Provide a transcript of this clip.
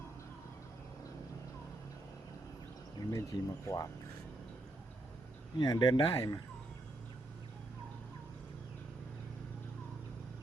แม่ชีมากวาด เนี่ยเดินได้มา